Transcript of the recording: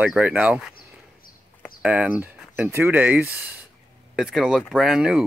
Like right now. And in 2 days, it's gonna look brand new.